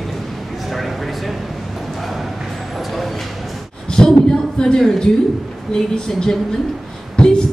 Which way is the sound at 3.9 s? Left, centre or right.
Centre.